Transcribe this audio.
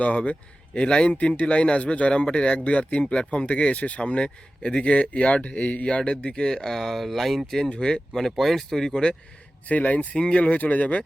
দেওয়া হবে। এই লাইন তিনটি লাইন আসবে জয়রামবাটির 1, 2 আর 3 প্ল্যাটফর্ম থেকে এসে সামনে এদিকে ইয়ার্ড, এই ইয়ার্ডের দিকে লাইন চেঞ্জ হয়ে মানে পয়েন্টস তৈরি করে সেই লাইন সিঙ্গেল হয়ে চলে যাবে।